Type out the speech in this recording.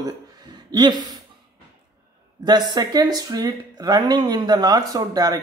If the second street running in the north south direction.